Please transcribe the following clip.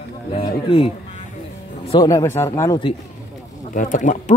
Lah iki. Sok nek wis arep nganu di batek mak.